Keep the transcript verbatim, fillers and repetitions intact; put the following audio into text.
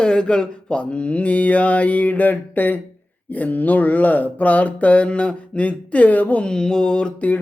ഭംഗിയായിടട്ടെ എന്നുള്ള പ്രാർത്ഥന നിത്യവും ഓർത്തിട.